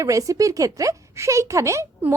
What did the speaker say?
রেসিপির ক্ষেত্রে সেইখানে।